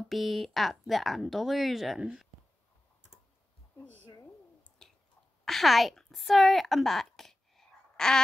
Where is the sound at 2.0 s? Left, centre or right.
Centre.